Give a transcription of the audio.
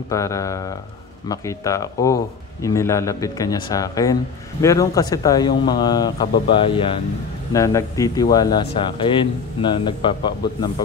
Para makita ako. Inilalapit ka niya sa akin. Meron kasi tayong mga kababayan na nagtitiwala sa akin, na nagpapaabot ng